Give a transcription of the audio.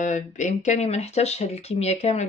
بامكاني ما نحتاجش هاد الكمية كاملة.